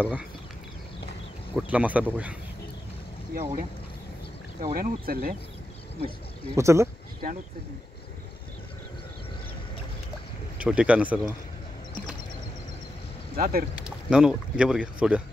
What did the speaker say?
बघा कुठला मासा बघूया. एवढ्यानं उचलले. उचललं? स्टँड उचलले. छोटी का नसेल बघा. जा तर. नो नो, घे बरं, घे सोडूया.